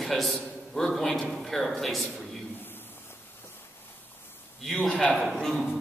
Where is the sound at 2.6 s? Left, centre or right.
Left.